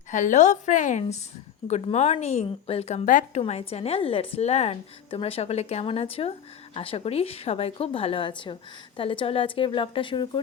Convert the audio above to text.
Hello friends, good morning, welcome back to my channel Let's Learn. তোমরা সকলে কেমন আছো? আশা করি সবাই খুব ভালো আছো। তাহলে চলো আজকের ব্লগটা শুরু করি।